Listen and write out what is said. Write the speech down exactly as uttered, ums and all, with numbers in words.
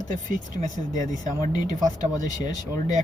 Fixed message দিয়ে দিছে। আমার ডিউটি পাঁচটা বাজে শেষ অলরেডি।